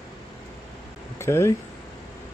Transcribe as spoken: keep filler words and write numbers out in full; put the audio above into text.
Okay.